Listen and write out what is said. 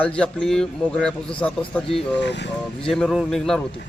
काल जी आपली मोगऱ्यापासून 7 वाजता जी विजय मिरवणूक निघणार होती.